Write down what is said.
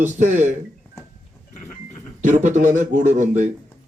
చూస్తే తిరుపతిలోనే గూడూరు ఉంది.